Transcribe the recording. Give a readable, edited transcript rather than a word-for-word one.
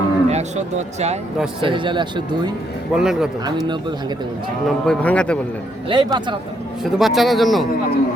110 চাই। 10 চাই। 102। বললেন কত? আমি 90 ভাঙাতে বলছি। 90 ভাঙাতে বললেন। এই বাচ্চারা তো। শুধু বাচ্চাদের জন্য?